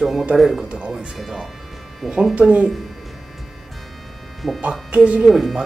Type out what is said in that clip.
を持たれることが多いんですけど、もう本当にもうパッケージゲームに。